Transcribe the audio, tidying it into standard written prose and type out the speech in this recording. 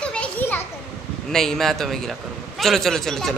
तुम्हें गीला करूंगी। नहीं, मैं तुम्हें गीला करूंगा। चलो चलो चलो चलो।